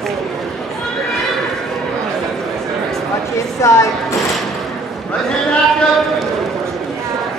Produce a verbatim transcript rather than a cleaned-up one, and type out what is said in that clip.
Watch the inside. Right hand active.